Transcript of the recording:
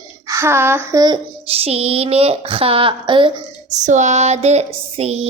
ഹാഹ്, ഷീന്, ഹാ, സ്വാദ്, സീൻ.